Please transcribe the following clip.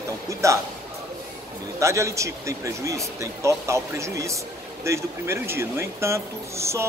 Então, cuidado. O militar de Helitípico tem prejuízo? Tem total prejuízo desde o primeiro dia. No entanto, só